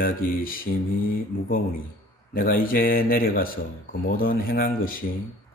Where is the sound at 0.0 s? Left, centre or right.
Left.